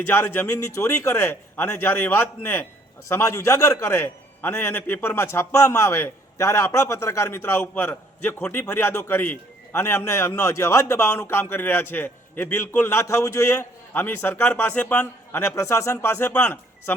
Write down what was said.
જ્યારે જમીનની ચોરી કરે અને જ્યારે એ વાતને સમાજ ઉજાગર કરે અને એને પેપરમાં છાપવામાં આવે, ત્યારે આપણા પત્રકાર મિત્રો ઉપર જે ખોટી ફરિયાદો કરી અને એમને એમનો જે અવાજ દબાવવાનું કામ કરી રહ્યા છે, એ બિલકુલ ના થવું જોઈએ. અમે સરકાર પાસે પણ અને પ્રશાસન પાસે પણ.